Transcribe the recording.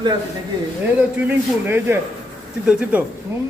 এই যে swimming pool, এই যে। চিপ দাও, চিপ দাও।